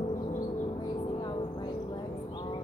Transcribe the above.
Raising our right legs all